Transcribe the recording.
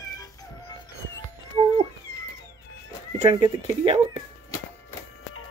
Oh, you trying to get the kitty out?